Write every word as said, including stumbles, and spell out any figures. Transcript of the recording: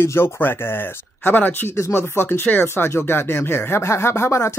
Your crack ass. How about I cheat this motherfucking chair upside your goddamn hair? How, how, how about I